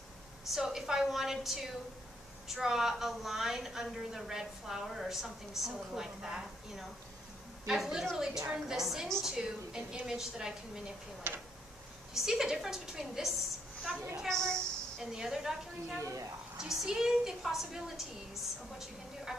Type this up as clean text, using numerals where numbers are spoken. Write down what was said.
So if I wanted to draw a line under the red flower or something silly like that, you know, I've literally turned this into an image that I can manipulate. Do you see the difference between this document camera and the other document camera? Yeah. Do you see the possibilities of what you can do?